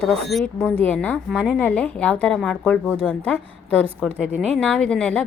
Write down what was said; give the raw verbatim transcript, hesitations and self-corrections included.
ಅಥವಾ ಸ್ವೀಟ್ ಬೂಂದಿಯನ್ನು ಮನೆಯಲ್ಲೇ ಯಾವ ಥರ ಮಾಡ್ಕೊಳ್ಬೋದು ಅಂತ ತೋರಿಸ್ಕೊಡ್ತಾ ಇದ್ದೀನಿ. ನಾವಿದನ್ನೆಲ್ಲ.